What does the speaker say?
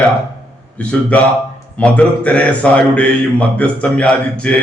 വിശുദ്ധ മദർ തെരേസായുടെയും മധ്യസ്ഥം യാചിച്ച്.